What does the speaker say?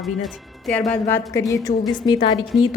આવી નથી. ત્યારબાદ વાત કરીએ 24મી તારીખની.